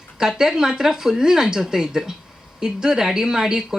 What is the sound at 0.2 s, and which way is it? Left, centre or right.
A woman's voice, centre.